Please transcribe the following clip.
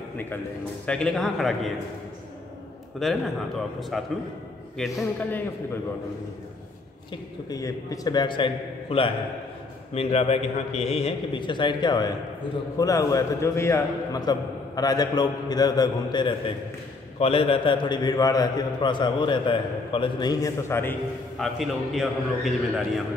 निकल जाएंगे। साइकिलें कहाँ खड़ा किए हैं? उधर है ना? हाँ, तो आपको साथ में गेट तक निकल जाएगा, फिर कोई प्रॉब्लम नहीं है। ठीक, क्योंकि ये पीछे बैक साइड खुला है। मेन ड्राबैक यहाँ की यही है कि पीछे साइड क्या हुआ है, खुला हुआ है, तो जो भी मतलब अराजक लोग इधर उधर घूमते रहते हैं। कॉलेज रहता है थोड़ी भीड़ भाड़ रहती है तो थोड़ा सा वो रहता है, कॉलेज नहीं है तो सारी आप ही लोगों की और हम लोगों की जिम्मेदारियाँ हो।